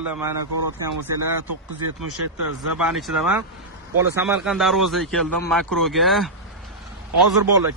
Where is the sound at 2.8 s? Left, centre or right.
Centre.